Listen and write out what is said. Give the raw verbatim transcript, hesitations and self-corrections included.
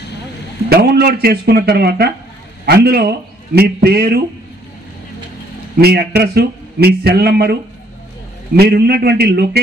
Download చేసుకున్న తర్వాత అందులో మీ పేరు, మీ అడ్రస్సు, మీ సెల్ నంబరు, మీరున్నటువంటి లొకేషన్.